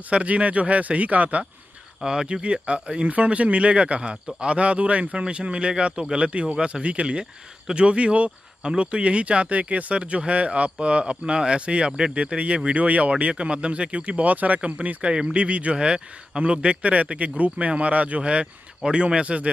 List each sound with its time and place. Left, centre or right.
0.1 s speech: right
2.0 s speech: right
3.1 s speech: right
16.8 s speech: right
18.2 s speech: right